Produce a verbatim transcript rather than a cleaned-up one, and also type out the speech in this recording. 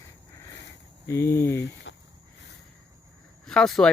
นี่ ข้าวสวย